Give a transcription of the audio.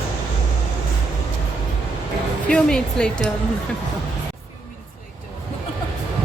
Few minutes later.